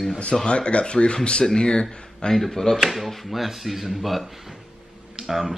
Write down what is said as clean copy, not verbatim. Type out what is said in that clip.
So I got 3 of them sitting here. I need to put up still from last season, but I'm